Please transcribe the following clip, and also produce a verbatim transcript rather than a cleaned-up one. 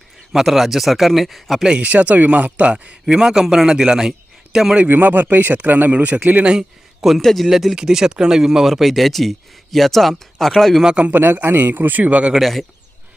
मात्र राज्य सरकारने आपल्या हिश्श्याचा विमा हप्ता विमा कंपन्यांना दिला नाही. त्यामुळे विमा भरपाई शेतकऱ्यांना मिळू शकलेली नाही. कोणत्या जिल्ह्यातील किती शेतकऱ्यांना विमा भरपाई द्यायची याचा आकडा विमा कंपन्या आणि कृषी विभागाकडे आहे.